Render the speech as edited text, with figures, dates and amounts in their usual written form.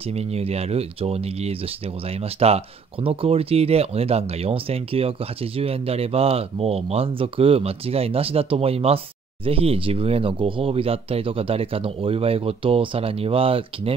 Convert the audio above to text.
メニューである上握り寿司でございました。このクオリティでお値段が4980円であれば、もう満足間違いなしだと思います。ぜひ自分へのご褒美だったりとか、誰かのお祝い事、さらには記念